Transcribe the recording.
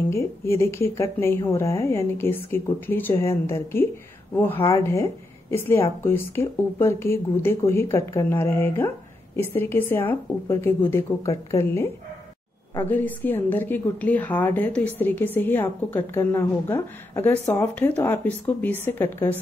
ये देखिए कट नहीं हो रहा है, यानी कि इसकी गुठली जो है अंदर की वो हार्ड है, इसलिए आपको इसके ऊपर के गूदे को ही कट करना रहेगा। इस तरीके से आप ऊपर के गूदे को कट कर लें। अगर इसकी अंदर की गुठली हार्ड है तो इस तरीके से ही आपको कट करना होगा। अगर सॉफ्ट है तो आप इसको बीच से कट कर